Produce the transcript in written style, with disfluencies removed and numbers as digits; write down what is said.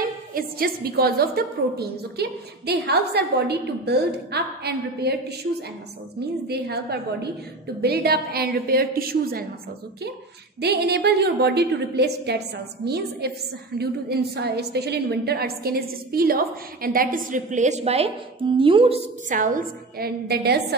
It's just because of the proteins. Okay, they helps our body to build up and repair tissues and muscles. Means they help our body to build up and repair tissues and muscles. Okay, they enable your body to replace dead cells. Means if due to especially in winter, our skin is just peel off and that is replaced by new cells, and the dead